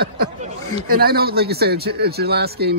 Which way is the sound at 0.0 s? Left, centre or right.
Right.